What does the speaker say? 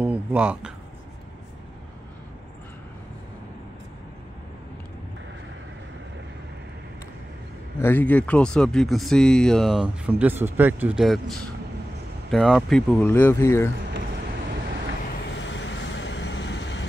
Block. As you get close up, you can see from this perspective that there are people who live here.